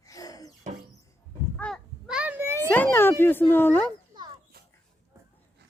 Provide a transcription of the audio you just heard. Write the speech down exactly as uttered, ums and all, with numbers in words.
Ben böyle Sen ne yapıyorsun oğlum?